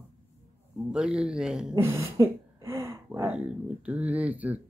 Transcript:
What is it? What is it?